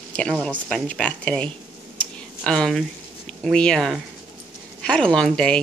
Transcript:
Getting a little sponge bath today. We had a long day.